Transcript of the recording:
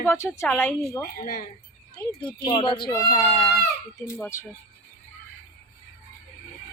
বছর চালাইনি গো। না, এই 2-3 বছর, হ্যাঁ 2-3 বছর।